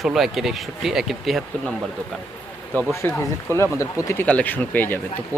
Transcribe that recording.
16, 1-61, 1-73 নম্বর দোকান। তো অবশ্যই ভিজিট করলে আমাদের প্রতিটি কালেকশন পেয়ে যাবে। তো।